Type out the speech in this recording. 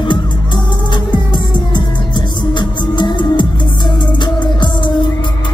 어쩔 수 없지 난.